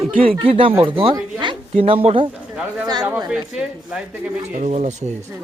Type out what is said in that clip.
কি কি নাম বলো তোমার? কি নাম বটে? চারুবালা সহিস।